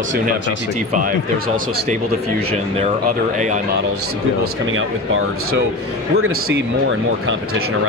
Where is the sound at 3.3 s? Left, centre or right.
Right.